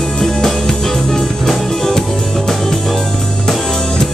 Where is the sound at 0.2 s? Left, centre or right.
Centre.